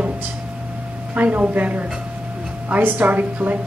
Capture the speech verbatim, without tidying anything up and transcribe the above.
I know better. I started collecting.